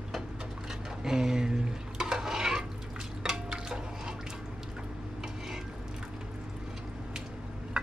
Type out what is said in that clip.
And